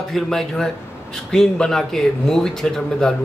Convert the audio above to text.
फिर मैं जो है स्क्रीन बना के मूवी थिएटर में डालूँ।